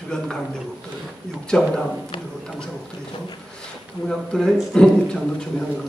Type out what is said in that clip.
주변 강대국들, 육자회담 당사국들이죠. 당사국들의 입장도 중요한 것.